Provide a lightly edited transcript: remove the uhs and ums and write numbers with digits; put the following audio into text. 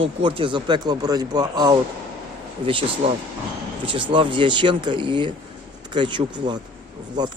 Корті запекла боротьба, аут В'ячеслав. В'ячеслав Дяченко і Ткачук Влад. Влад.